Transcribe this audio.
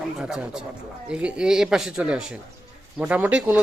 আচ্ছা আচ্ছা, এ পাশে চলে আসেন। মোটামুটি কোনো।